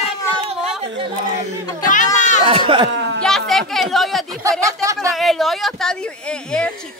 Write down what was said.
Ya sé que el hoyo es diferente, pero el hoyo está es chiquito.